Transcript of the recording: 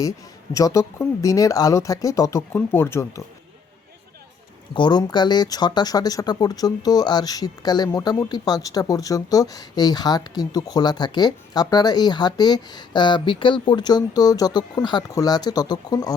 যতক্ষণ দিনের আলো থাকে ততক্ষণ পর্যন্ত। গরমকালে 6টা 6:30 পর্যন্ত আর শীতকালে মোটামুটি 5টা পর্যন্ত এই হাট কিন্তু খোলা থাকে। আপনারা এই হাটে বিকেল পর্যন্ত যতক্ষণ হাট খোলা আছে ততক্ষণ।